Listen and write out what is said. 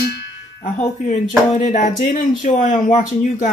I hope you enjoyed it. I did enjoy on watching you guys.